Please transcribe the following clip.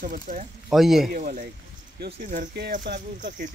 बच्चा है। और ये? ये वाला एक, ये उसके घर के अपन अभी उनका खेती।